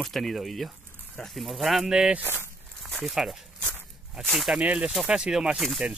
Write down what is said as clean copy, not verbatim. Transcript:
Hemos tenido oidio. Racimos grandes, fijaros. Aquí también el deshoje ha sido más intenso.